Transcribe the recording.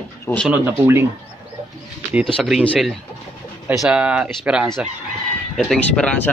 Susunod na puling dito sa Green Cell. Ay sa Esperanza. Ito yung Esperanza.